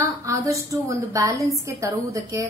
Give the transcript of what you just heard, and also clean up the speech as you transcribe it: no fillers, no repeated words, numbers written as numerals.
ಆದಷ್ಟು ಒಂದು ಬ್ಯಾಲೆನ್ಸ್ಗೆ ತರುವುದಕ್ಕೆ.